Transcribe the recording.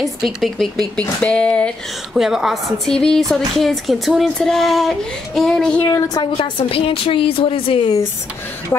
Big, big, big, big, big bed. We have an awesome TV so the kids can tune into that. And in here it looks like we got some pantries. What is this?